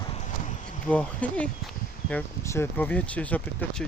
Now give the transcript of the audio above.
Bo jak się powiecie, zapytacie.